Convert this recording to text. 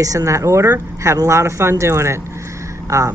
In that order. Had a lot of fun doing it.